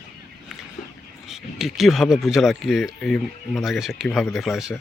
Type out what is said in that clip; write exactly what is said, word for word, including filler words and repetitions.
কি কিভাবে বুঝলা কি এই মারা গেছে, কিভাবে দেখলা এসে?